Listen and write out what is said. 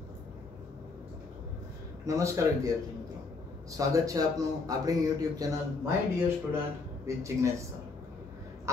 નમસ્કાર વિદ્યાર્થી મિત્રો, સ્વાગત છે આપનું આપણી YouTube channel My Dear Student with Jignesh sir.